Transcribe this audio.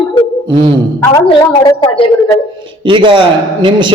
ಅವಾಗೆಲ್ಲ ಮಾಡೋಕ್ ಸಾಧ್ಯ ಗುರುಗಳೇ. ಈಗ ನಿಮ್ಮ.